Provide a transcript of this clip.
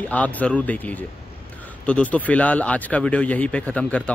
आप ज़रूर देख लीजिए। तो दोस्तों फ़िलहाल आज का वीडियो यहीं पे ख़त्म करता हूँ।